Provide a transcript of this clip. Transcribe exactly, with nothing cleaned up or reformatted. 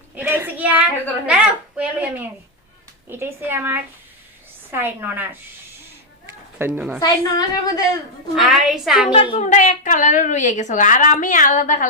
এটা হইছে গিয়া, দাঁড়াও কইয়া লই আমি আগে। এটা হইছে আমার সাইড ননাস। সাইড ননাস। সাইড ননাসের মধ্যে আর হইছে আমি। তোমরা তোমরা এক কালারের রইয়ে গেছো, আর আমি আলাদা।